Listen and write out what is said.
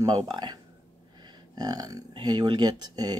Mobai. And here you will get a